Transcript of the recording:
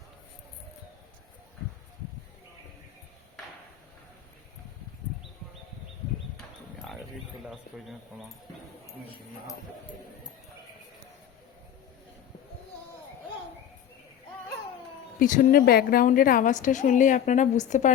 তুমি আগে থেকে চলে আসতো, ওই জন্য তোমার না। পিছনের ব্যাকগ্রাউন্ডের আওয়াজটা শুনলেই আপনারা বুঝতে পারবেন।